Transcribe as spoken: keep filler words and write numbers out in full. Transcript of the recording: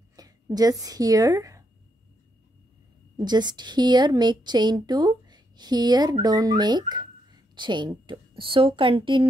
Just here, just here make chain two, here don't make chain two. So continue.